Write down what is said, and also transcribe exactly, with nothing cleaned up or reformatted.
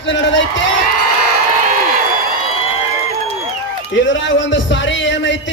ನಡೆದೈತಿ. ಇದ್ರಾಗ ಒಂದು ಸಾರಿ ಏನೈತಿ?